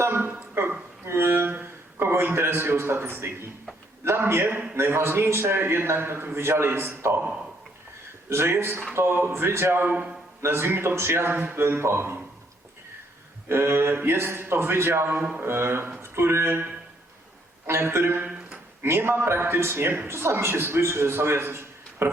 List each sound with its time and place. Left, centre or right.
0.0 s a sound: right
4.0 s a man's voice: right
8.3 s a man's voice: right
9.8 s a man's voice: right
10.4 s a man's voice: right
13.5 s a man's voice: right
17.7 s a man's voice: right
18.3 s a sound: centre
18.8 s a man's voice: right